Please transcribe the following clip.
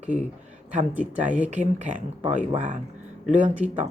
คือทำจิตใจให้เข้มแข็งปล่อยวาง เรื่องที่ตอก